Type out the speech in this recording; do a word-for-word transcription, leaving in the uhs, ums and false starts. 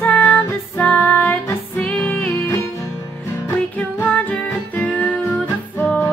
Down beside the sea, we can wander through the forest.